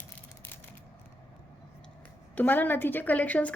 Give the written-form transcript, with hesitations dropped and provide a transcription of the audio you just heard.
तुम्हाला नथीचे कलेक्शन्स.